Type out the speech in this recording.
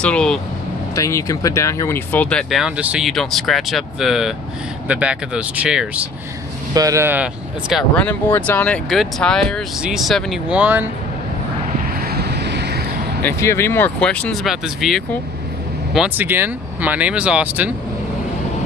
Little thing you can put down here when you fold that down, just so you don't scratch up the back of those chairs. But it's got running boards on it, good tires, Z71. And if you have any more questions about this vehicle, once again, my name is Austin.